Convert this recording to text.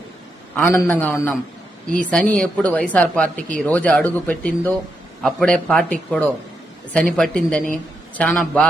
ఆనందంగా ఉన్నాం. ఈ శని ఎప్పుడు వైఎస్ఆర్ పార్టీకి రోజా అడుగు పెట్టిందో అప్పుడే పార్టీకి కూడా శని పట్టిందని చాలా.